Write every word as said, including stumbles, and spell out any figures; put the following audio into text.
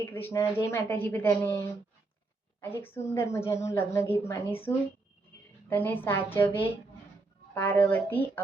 કૃષ્ણ, જય માતાજી બધાને. આજે એક સુંદર મજાનું લગ્ન ગીત માનીશું, તને સાચવે પાર્વતી.